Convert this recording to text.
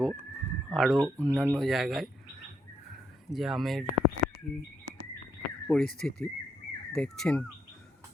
আরও অন্যান্য জায়গায় যে আমের কী পরিস্থিতি দেখছেন।